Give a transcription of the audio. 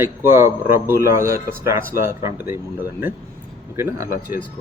ఎక్కువ రబ్బు లాగా ఇట్లా స్క్రాచ్ లాగా అట్లాంటిది ఏమి ఉండదండి. ఓకేనా? అలా చేసుకో.